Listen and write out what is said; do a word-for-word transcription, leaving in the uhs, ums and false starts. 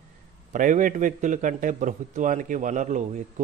Private వ్యక్తుల కంటే ప్రభుత్వానికి వనరులు ఎక్కువ.